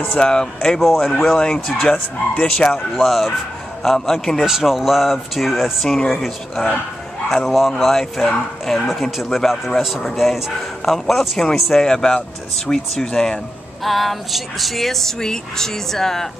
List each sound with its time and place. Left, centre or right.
0.2 s speech: centre
0.7 s speech: centre
1.1 s speech: centre
3.0 s speech: centre
4.5 s speech: centre
5.9 s speech: centre
13.8 s speech: centre